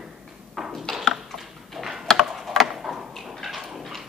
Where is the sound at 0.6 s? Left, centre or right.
Centre.